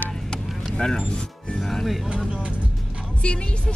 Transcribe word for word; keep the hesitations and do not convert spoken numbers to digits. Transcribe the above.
Better not be f***ing mad. Wait, hold on. See, and then you say